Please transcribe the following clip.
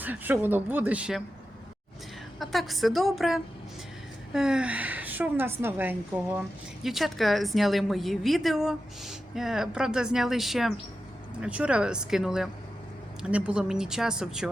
Що воно буде ще. А так все добре. Що в нас новенького? Дівчатка зняли мої відео. Правда, зняли ще вчора, скинули. Не було мені часу вчора.